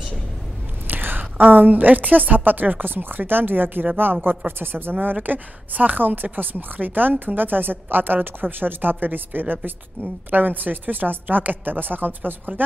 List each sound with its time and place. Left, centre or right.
0.8 s whispering: right
1.4 s a woman's voice: right
5.0 s a woman's voice: right